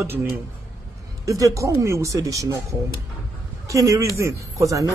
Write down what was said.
Ni o. If they call me, we say they should not call me. Kí ni reason? Because I know.